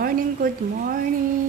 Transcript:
Morning, good morning.